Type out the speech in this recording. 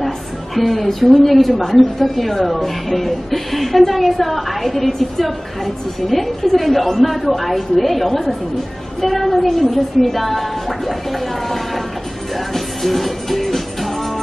나왔습니다. 네, 좋은 얘기 좀 많이 부탁드려요. 네. 현장에서 아이들을 직접 가르치시는 키즈랜드 엄마도 아이도의 영어 선생님, 세라 선생님 모셨습니다. 안녕하세요.